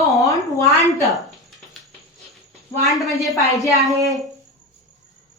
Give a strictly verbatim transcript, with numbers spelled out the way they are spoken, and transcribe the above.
Don't want. Want म्हणजे पाहिजे आहे.